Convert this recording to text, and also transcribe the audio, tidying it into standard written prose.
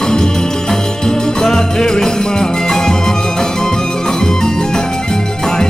But here is mine. My